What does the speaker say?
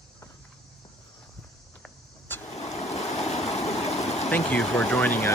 Thank you for joining us.